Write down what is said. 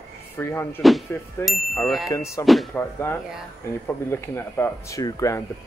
350, I reckon, something like that. Yeah. And you're probably looking at about 2 grand a